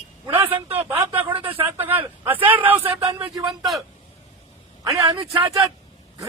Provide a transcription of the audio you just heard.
पुन्हा सांगतो, बाप दाखवणे ते श्राद्ध घाल. असेल रावसाहेब दानवे जिवंत आणि अमित शहाच्या.